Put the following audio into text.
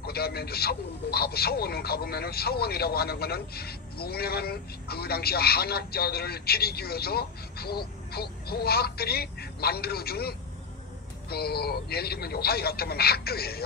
그 다음에 이제 서원도 서원은 가보면은 서원이라고 하는 거는 유명한 그 당시 한학자들을 기리기 위해서 후학들이 만들어준 그 예를 들면 요사이 같으면 학교예요.